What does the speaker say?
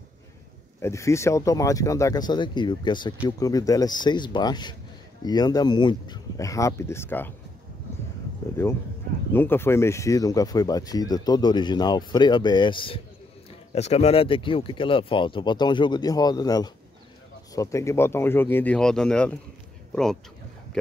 É difícil automática andar com essa daqui, viu? Porque essa aqui, o câmbio dela é 6 baixo e anda muito. É rápido esse carro. Entendeu? Nunca foi mexido, nunca foi batida, todo original, freio ABS. Essa caminhonete aqui, o que que ela falta? Vou botar um jogo de roda nela. Só tem que botar um joguinho de roda nela. Pronto.